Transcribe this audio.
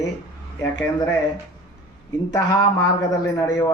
ಯಾಕೆಂದರೆ ಇಂತಹ ಮಾರ್ಗದಲ್ಲಿ ನಡೆಯುವ.